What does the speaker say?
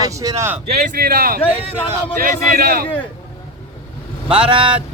Jai Sriram. Jai Sriram. Jai Sriram. Jai Sriram. Bharat.